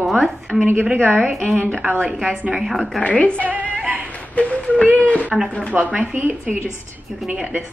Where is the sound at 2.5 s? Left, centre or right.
Centre.